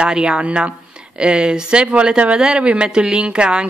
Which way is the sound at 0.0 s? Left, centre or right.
Centre.